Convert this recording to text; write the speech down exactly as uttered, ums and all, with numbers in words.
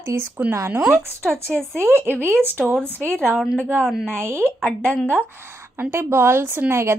తీసుకున్నాను. నెక్స్ట్ వచ్చేసి ఇవి స్టోన్స్వి రౌండ్గా ఉన్నాయి, అడ్డంగా అంటే బాల్స్ ఉన్నాయి కదా.